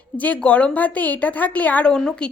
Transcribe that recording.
যে গরম ভাতে এটা থাকলে আর অন্য কিছু।